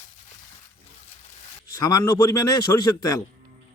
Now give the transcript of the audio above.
সামান্য পরিমাণে সরিষার তেল।